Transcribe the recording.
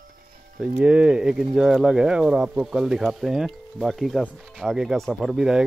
तो ये एक एंजॉय अलग है और आपको कल दिखाते हैं, बाकी का आगे का सफ़र भी रहेगा।